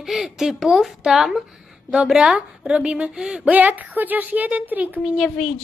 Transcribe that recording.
Typów tam. Dobra, robimy. Bo jak chociaż jeden trik mi nie wyjdzie.